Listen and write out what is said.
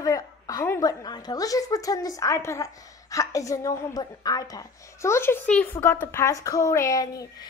A home button iPad. Let's just pretend this iPad is a no home button iPad. So let's just say you forgot the passcode and